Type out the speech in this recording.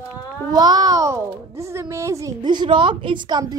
Wow, this is amazing. This rock is completely.